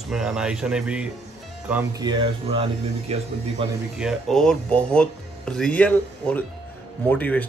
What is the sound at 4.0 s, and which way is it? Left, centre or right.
Speech, centre.